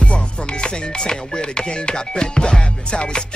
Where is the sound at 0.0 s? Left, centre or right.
Left.